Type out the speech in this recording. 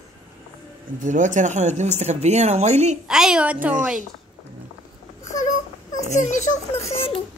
انت دلوقتي إحنا الاتنين مستخبيين، أنا ومايلي. أيوه انت ماشي. موبايلي. خلاص، بس اللي شفنا خاله.